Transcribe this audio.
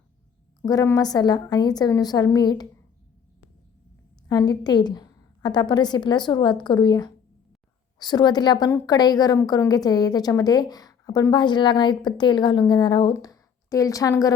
गरम मसाला आणि चवीनुसार मीठ आणि तेल. आता आपण रेसिपीला सुरुवात करूया. सुरुवातीला आपण कढई गरम करून घेतलेली आहे. त्याच्यामध्ये आपण भाजीला लागणार इतपत तेल घालून घेणार आहोत. तेल छान गरम.